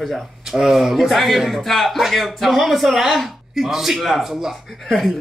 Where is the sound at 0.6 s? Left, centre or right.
Centre.